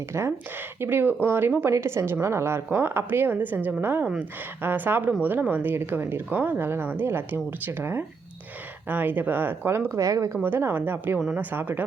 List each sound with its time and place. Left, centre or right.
0.1 s speech: right
0.8 s speech: right
1.7 s speech: right
9.9 s speech: right
10.4 s speech: right